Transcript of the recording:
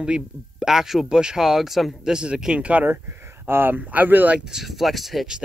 Be actual bush hog. This is a King Kutter. I really like this flex hitch.